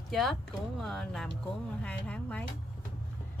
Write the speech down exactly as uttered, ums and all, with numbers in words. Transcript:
Chết cũng nằm cũng hai tháng mấy.